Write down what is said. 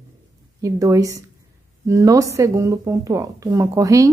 E 2 no segundo ponto alto. Uma corrente.